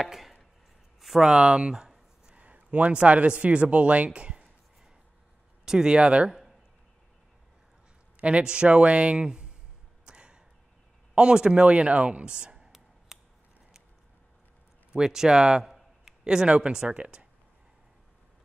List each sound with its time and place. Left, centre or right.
0.0 s chopping: centre
1.2 s a sound: centre
2.3 s speech: right
5.7 s speech: centre
8.2 s speech: right
10.0 s a sound: centre
11.1 s speech: centre
14.9 s speech: centre
15.6 s a sound: centre
16.3 s speech: centre